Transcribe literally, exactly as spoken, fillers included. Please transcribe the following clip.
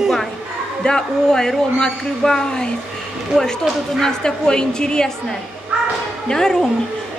Да, ой, Рома открывает. Ой, что тут у нас такое интересное? Да, Рома?